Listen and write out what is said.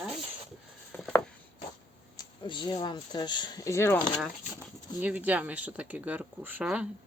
Wzięłam też zielone. Nie widziałam jeszcze takiego arkusza.